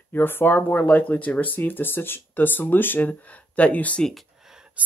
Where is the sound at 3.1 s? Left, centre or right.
Left.